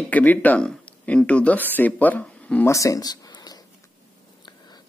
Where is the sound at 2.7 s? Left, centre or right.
Left.